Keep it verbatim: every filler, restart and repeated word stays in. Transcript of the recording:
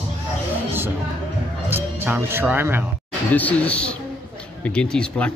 So, time to try them out. This is McGinty's Black.